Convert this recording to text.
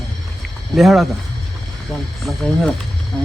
બેહાડો તા. ચાલ, બસ અહીં મેલો.